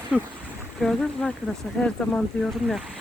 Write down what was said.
Gördünüz mü arkadaşlar? Her zaman diyorum ya.